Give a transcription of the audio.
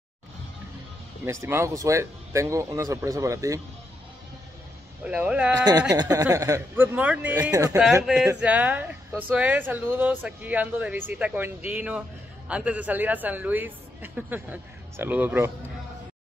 Mi estimado Josué, tengo una sorpresa para ti. Hola, hola. Good morning, o tardes ya. Josué, saludos. Aquí ando de visita con Gino antes de salir a San Luis. Saludos, bro.